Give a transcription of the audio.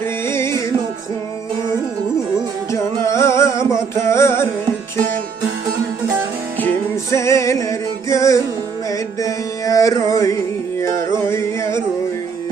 Oku cana batarken, kimseler görmeden yaroy yaroy yaroy.